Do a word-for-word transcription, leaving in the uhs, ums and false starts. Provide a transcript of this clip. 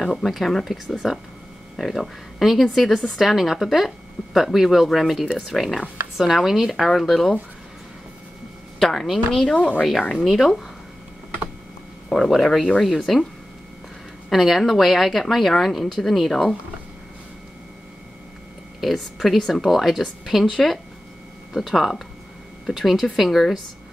I hope my camera picks this up. There we go. And you can see this is standing up a bit, but we will remedy this right now. So now we need our little darning needle or yarn needle or whatever you are using. And again, the way I get my yarn into the needle is pretty simple. I just pinch it, the top, between two fingers.